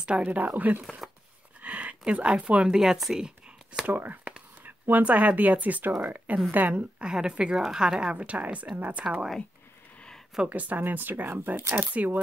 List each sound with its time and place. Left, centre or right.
0.0 s speech: centre
2.8 s speech: centre
3.8 s whispering: right
4.8 s a woman's voice: right
7.0 s a woman's voice: centre
10.5 s speech: right